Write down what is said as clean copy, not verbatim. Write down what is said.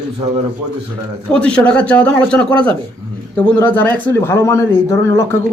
সহকারে 2500 টাকা। 2500 টাকা চাওয়া দাম, আলোচনা করা যাবে। তো বন্ধুরা, যারা অ্যাকচুয়ালি ভালো মানের এই ধরনের লক্ষ্য।